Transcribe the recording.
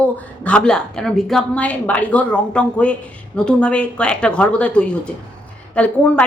ঘাবলা, কেন ভিজ্ঞামায়ের বাড়িঘর রং টং হয়ে নতুনভাবে একটা ঘর বোধহয় তৈরি হচ্ছে। তাহলে কোন বাড়ি?